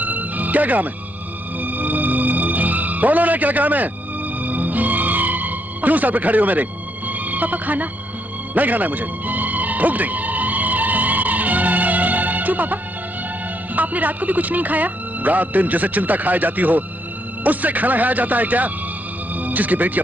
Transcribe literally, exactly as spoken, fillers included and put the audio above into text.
क्या काम है? बोलो ना, क्या काम है? क्यों सर पे खड़े हो मेरे? पापा खाना। नहीं खाना है मुझे, भूख नहीं। क्यों पापा, आपने रात को भी कुछ नहीं खाया? रात दिन जिसे चिंता खाई जाती हो उससे खाना खाया जाता है क्या? जिसकी बेटी।